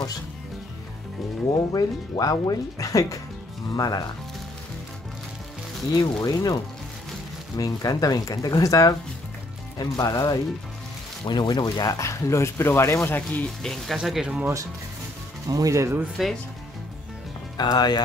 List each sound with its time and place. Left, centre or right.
1.7 s speech: left
5.9 s speech: left
11.2 s speech: left
13.6 s speech: centre
15.4 s speech: right
16.2 s speech: centre
17.6 s speech: left